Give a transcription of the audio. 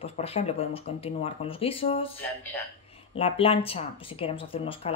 Pues por ejemplo, podemos continuar con los guisos. Plancha. La plancha, pues si queremos hacer unos